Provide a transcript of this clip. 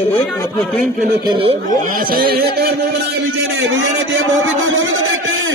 अपनी टीम के लिए खेले। यहाँ से एक और मुंह बनाया विजय ने दिया बॉबी को देखते हैं।